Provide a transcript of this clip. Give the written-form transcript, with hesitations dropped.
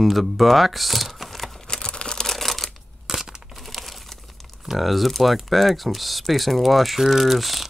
The box. Ziploc bag, some spacing washers.